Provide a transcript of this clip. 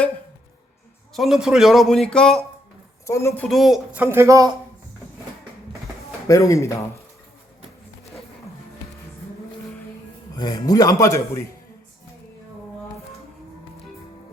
썬루프를 열어보니까 썬루프도 상태가 메롱입니다. 네, 물이 안 빠져요, 물이.